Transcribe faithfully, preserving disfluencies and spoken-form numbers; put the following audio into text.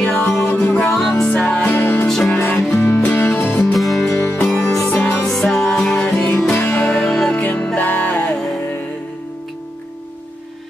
On the wrong side of the track. On the south side, ain't never looking back.